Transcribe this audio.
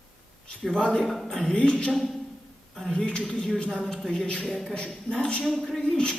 Співали англійцям, англійці тоді узнали, що є ще якась нація українська.